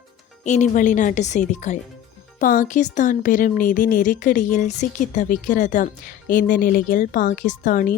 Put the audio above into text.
இனி வெளிநாட்டு செய்திகள். பாகிஸ்தான் பெரும் நிதி நெருக்கடியில் சிக்கி தவிக்கிறது. இந்த நிலையில் பாகிஸ்தானின்